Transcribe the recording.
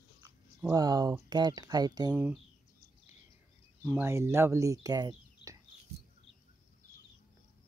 Wow, cat fighting. My lovely cat.